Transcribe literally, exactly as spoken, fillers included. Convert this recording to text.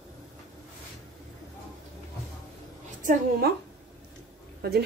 حتى هما غادي.